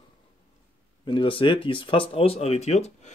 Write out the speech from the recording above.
Wenn ihr das seht, die ist fast ausarretiert.